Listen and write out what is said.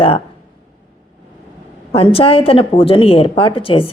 పంచాయతన పూజను ఏర్పాటు చేశారు.